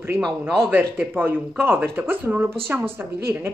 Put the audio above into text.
Prima un overt e poi un covert, questo non lo possiamo stabilire né.